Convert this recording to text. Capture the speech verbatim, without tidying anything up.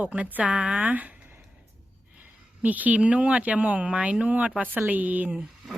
กนะจ๊ะ มีครีมนวดยาหม่องไม้นวดวัสลีน